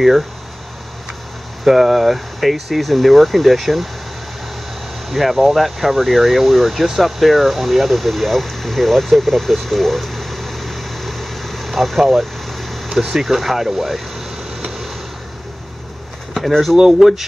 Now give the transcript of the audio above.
Here, the AC's in newer condition. You have all that covered area. We were just up there on the other video. And here, let's open up this door. I'll call it the secret hideaway. And there's a little wood